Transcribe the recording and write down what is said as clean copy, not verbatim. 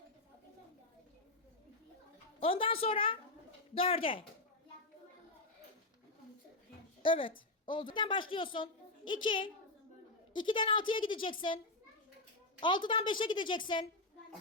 Ondan sonra 4'e. Evet. Oldu. 2'den başlıyorsun. 2. 2'den 6'ya gideceksin. 6'dan 5'e gideceksin.